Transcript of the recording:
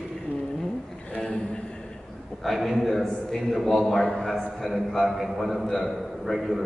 And I'm in the Walmart past 10 o'clock, and one of the regular